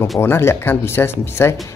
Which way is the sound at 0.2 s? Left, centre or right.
Left.